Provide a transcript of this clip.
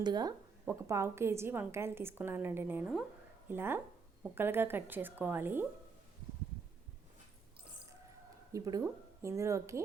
ముందుగా ఒక పావు కేజీ వంకాయలు తీసుకున్నానండి నేను. ఇలా ముక్కలుగా కట్ చేసుకోవాలి. ఇప్పుడు ఇందులోకి